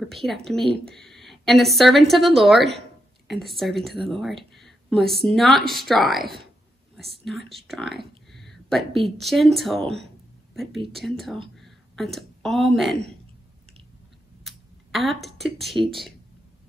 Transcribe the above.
Repeat after me. And the servant of the Lord, and the servant of the Lord must not strive, but be gentle unto all men, apt to teach,